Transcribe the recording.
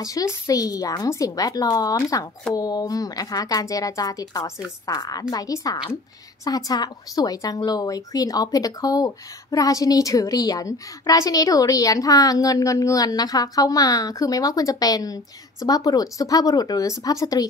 ชื่อเสียง สิ่งแวดล้อม สังคมนะคะ การเจรจาติดต่อสื่อสาร ใบที่ 3 สาชะสวยจังเลย Queen of Pentacles ราชินีถือเหรียญ ราชินีถือเหรียญค่ะ เงินเงินเงินนะคะ เข้ามา คือไม่ว่าคุณจะเป็นสุภาพบุรุษ สุภาพบุรุษหรือสุภาพสตรี